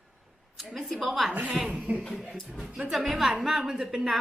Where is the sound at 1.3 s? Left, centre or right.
Right.